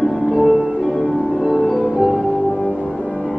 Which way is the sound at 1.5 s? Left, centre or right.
Centre.